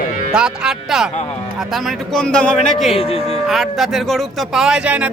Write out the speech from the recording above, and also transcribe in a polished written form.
দাঁত 8টা। হ্যাঁ। আর তার মানে একটু কম দাম হবে নাকি? জি। 8 দাঁতের গরু তো পাওয়াই যায় না।